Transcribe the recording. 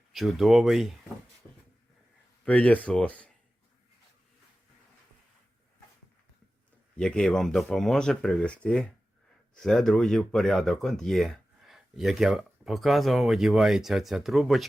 Чудовий пилісос, який вам допоможе привести все, друзі, в порядок. От є, як я показував, одівається ця трубочка.